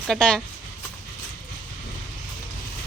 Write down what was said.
കട്ടെ.